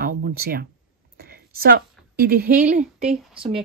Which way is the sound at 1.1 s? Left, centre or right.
Right.